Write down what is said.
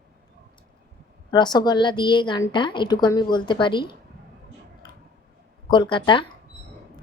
রসগোল্লা দিয়ে গানটা, এটুকু আমি বলতে পারি। কলকাতা।